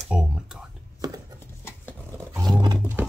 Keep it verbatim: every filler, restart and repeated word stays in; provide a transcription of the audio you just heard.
Oh my God. Oh.